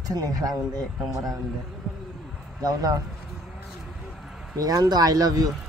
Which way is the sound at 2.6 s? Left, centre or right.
Right.